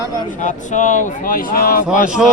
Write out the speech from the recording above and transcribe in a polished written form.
700, 600। 600।